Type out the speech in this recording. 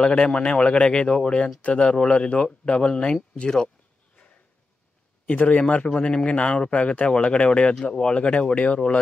ಮನೆ ಒಳಗಡೆಗೆ ಇದು ಹೊಡೆಯುವಂಥದ್ದು ರೋಲರ್ ಇದು 990. ಇದರ MRP ಬಂದು ನಿಮಗೆ 400 ರೂಪಾಯಿ ಆಗುತ್ತೆ. ಒಳಗಡೆ ಹೊಡೆಯೋ ರೋಲರ್.